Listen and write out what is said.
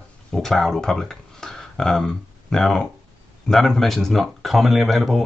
or cloud or public. Now, that information is not commonly available.